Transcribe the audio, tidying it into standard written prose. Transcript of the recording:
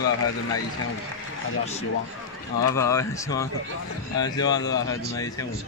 把牌子卖1500。他叫希望。啊，不，希望，希望这把牌子卖1500。